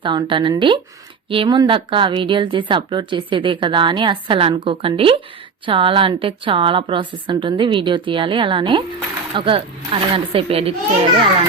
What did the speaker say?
ఉంటానండి. ఏముందక్క వీడియోలు తీసి అప్లోడ్ చేసేదే కదా అని అస్సలు అనుకోకండి. చాలా అంటే చాలా ప్రాసెస్ ఉంటుంది. వీడియో తీయాలి, అలానే ఒక అరగంట సేపు ఎడిట్ చేయాలి, అలానే.